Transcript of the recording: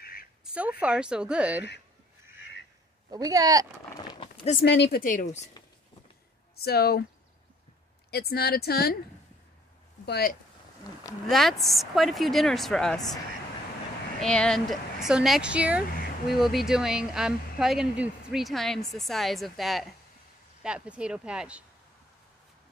So far, so good. But we got this many potatoes. So it's not a ton, but that's quite a few dinners for us. And so next year we will be doing, I'm probably going to do 3 times the size of that potato patch.